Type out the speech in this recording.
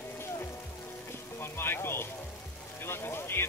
On Michael. He loves to ski.